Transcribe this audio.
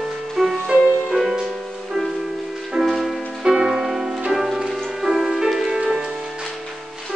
(no speech)